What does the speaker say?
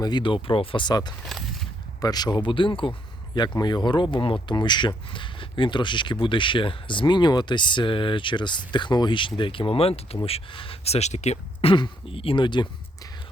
Відео про фасад першого будинку, як ми його робимо, тому що він трошечки буде ще змінюватись через технологічні деякі моменти, тому що все ж таки іноді.